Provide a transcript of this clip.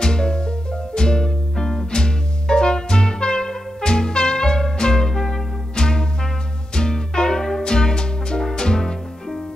(no speech)